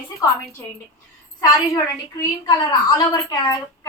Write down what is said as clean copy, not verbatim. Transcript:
Comment చేయండి. శారీ చూడండి, cream colour, all over.